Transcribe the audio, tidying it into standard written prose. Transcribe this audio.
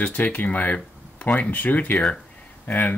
Just taking my point and shoot here and